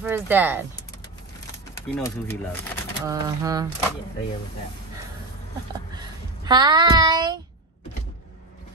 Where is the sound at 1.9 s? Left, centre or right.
Centre.